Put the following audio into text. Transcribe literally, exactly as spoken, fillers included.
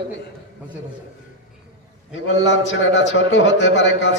আমি বললাম ছেলেটা ছোট হতে পারে, কাজ।